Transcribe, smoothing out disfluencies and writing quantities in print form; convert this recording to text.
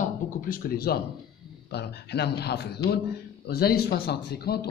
Beaucoup plus que les hommes. حنا محافظون. Aux années 60-50.